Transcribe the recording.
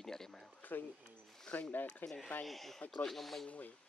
អ្នកទេមក ឃើញដែរឃើញនឹងខ្លាញ់ហុចក្រូចខ្ញុំមិញមួយ។